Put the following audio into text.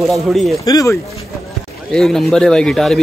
थोड़ा थोड़ी है। अरे भाई एक नंबर है भाई गिटार भी।